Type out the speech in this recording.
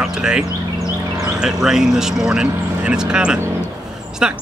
Out today. It rained this morning, and it's not